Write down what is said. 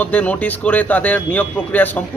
মধ্যে নোটিশ করে তাদের নিয়োগ প্রক্রিয়া সম্পূর্ণ।